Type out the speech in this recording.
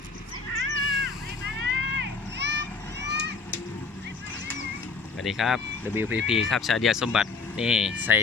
สวัสดีครับ WPP ครับชาเดียสมบัตินี่ใส่